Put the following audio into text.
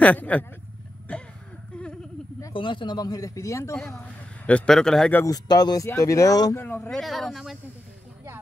Con esto nos vamos a ir despidiendo. Espero que les haya gustado este video.